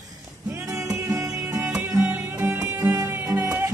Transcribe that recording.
Libre, libre, libre, libre, libre, libre, libre.